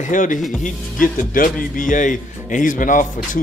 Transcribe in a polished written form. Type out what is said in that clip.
Hell did he get the WBA and he's been off for 2